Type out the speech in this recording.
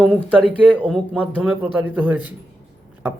অমুক তারিখে অমুক মাধ্যমে প্রতারিত হয়েছি।